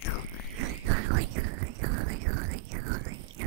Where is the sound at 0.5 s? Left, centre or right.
Right.